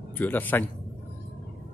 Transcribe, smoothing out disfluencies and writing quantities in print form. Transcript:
Chủ yếu là xanh.